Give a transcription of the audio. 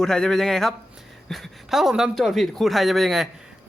ไทยจะเป็นยังไงครับ ถ้าผมทำโจทย์ผิดครูไทยจะเป็นยังไง